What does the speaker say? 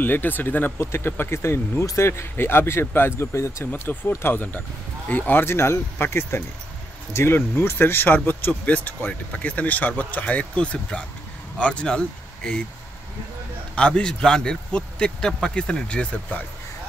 Latest ডিজাইনের প্রত্যেকটা পাকিস্তানি নুটসের এই আবিশের প্রাইসগুলো পেয়ে যাচ্ছেন মাত্র 4000 টাকা। এই অরিজিনাল পাকিস্তানি, যেগুলো নুটসের সর্বোচ্চ বেস্ট কোয়ালিটি, পাকিস্তানি সর্বোচ্চ high exclusive brand, original এই আবিশ ব্র্যান্ডের প্রত্যেকটা পাকিস্তানি ড্রেসের প্রাইস।